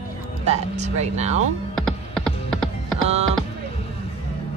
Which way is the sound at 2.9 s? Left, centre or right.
Centre.